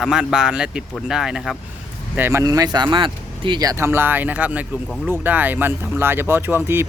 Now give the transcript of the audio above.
ามารถบานและติดผลได้นะครับ แต่มันไม่สามารถที่จะทำลายนะครับในกลุ่มของลูกได้ มันทำลายเฉพาะช่วงที่